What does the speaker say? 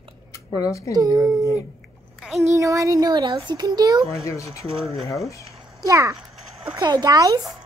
What else can you do in the game? And you know, I didn't know what else you can do. Want to give us a tour of your house? Yeah. Okay, guys.